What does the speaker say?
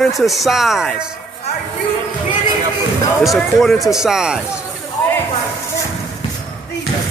To size. Are you kidding me? It's according to size. Oh my God.